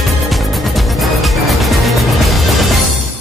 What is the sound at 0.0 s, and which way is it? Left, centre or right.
Music, centre.